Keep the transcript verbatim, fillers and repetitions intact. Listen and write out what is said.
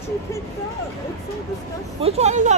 She picked up. It's so disgusting. Which one is that?